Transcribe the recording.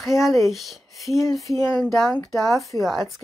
Herrlich. Vielen, vielen Dank dafür. Als